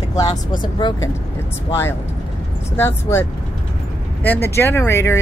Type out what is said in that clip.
The glass wasn't broken. It's wild. So that's what, then the generator.